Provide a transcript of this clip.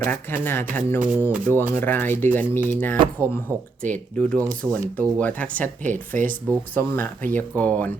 ลัคนาธนู ดวงรายเดือนมีนาคม 67 ดูดวงส่วนตัวทักแชทเพจ Facebook ส้มมะพยากรณ์